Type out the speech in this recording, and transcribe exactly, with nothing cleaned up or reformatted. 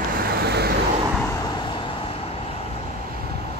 (no speech)